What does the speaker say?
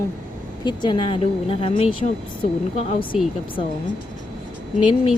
พิจารณาดูนะคะ ไม่ชอบ0ก็เอา4กับ2เน้นมี